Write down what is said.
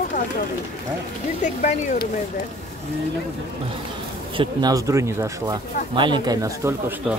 Çok az alayım. Bir tek ben yiyorum evde. Чуть ноздрю не зашла. Маленькая настолько, что.